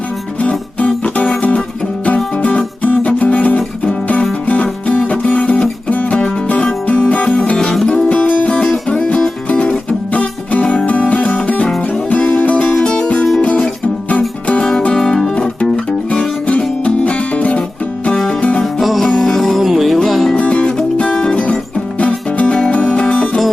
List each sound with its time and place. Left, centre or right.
0.3 s music: left
12.7 s music: centre
14.6 s music: centre
15.7 s music: left
18.6 s music: centre
20.4 s music: left